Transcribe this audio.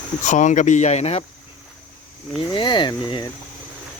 คลองกระบี่ใหญ่นะครับ นี่มี